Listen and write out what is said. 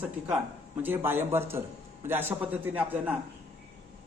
ठिकाण म्हणजे हे बायंबार थर. म्हणजे अशा पद्धतीने आपल्याला.